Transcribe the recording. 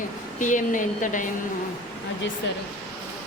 పిఎంను ఎంత టైం అది చేస్తారు.